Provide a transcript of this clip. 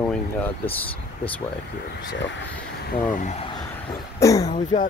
Going this way here. So we've got